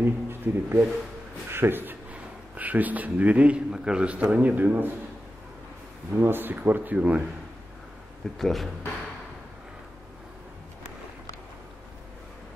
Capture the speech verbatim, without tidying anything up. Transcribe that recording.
Три, четыре, пять, шесть. Шесть дверей на каждой стороне, двенадцать, двенадцатиквартирный этаж.